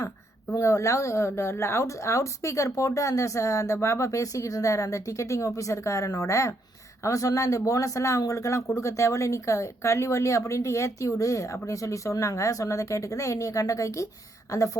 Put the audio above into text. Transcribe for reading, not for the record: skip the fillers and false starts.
இவங்க out speaker போட்டு அந்த பாபா பேசிக்கிட்டு இருந்தார் அந்த டிக்கெட்டிங் ஆஃபீஸர்காரனோட. அவன் சொன்னான், இந்த போனஸ் எல்லாம் அவங்களுக்கெல்லாம் கொடுக்க தேவையில்லை, நீ கள்ளி வள்ளி அப்படின்ட்டு ஏற்றி விடு அப்படின்னு சொல்லி சொன்னாங்க. சொன்னதை கேட்டுக்கிட்டு என்னைய கண்ட கைக்கு அந்த.